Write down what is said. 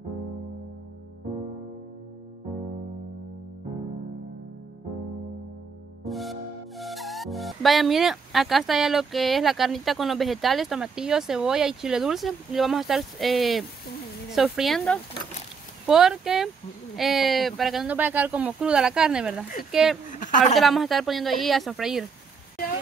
Vaya, miren, acá está ya lo que es la carnita con los vegetales, tomatillo, cebolla y chile dulce. Lo vamos a estar sofriendo porque para que no nos vaya a quedar como cruda la carne, ¿verdad? Así que ahorita la vamos a estar poniendo ahí a sofreír.